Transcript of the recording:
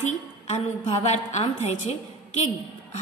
આનું ભાવાર્થ આમ થાય છે કે.